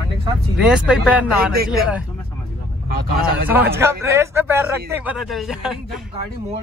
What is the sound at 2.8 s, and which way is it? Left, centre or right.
Speech, right.